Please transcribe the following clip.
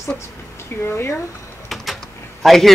Looks peculiar. I hear.